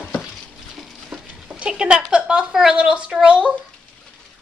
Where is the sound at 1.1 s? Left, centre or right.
Centre.